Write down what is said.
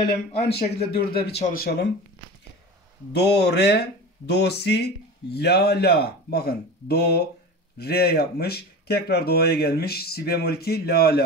Aynı şekilde 4'e bir çalışalım. Do, re, do, si, la, la. Bakın do, re yapmış. Tekrar do'ya gelmiş. Si bemol 2, la, la.